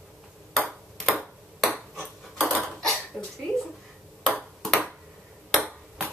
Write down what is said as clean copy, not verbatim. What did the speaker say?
Oopsies.